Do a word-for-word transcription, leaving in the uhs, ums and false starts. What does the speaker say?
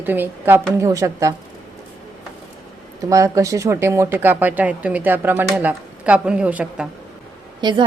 तुम्ही कापून घेऊ शकता. तुम्हाला कसे छोटे मोठे कापायचे आहेत तुम्ही त्याप्रमाणे ह्याला कापून घेऊ शकता. हे.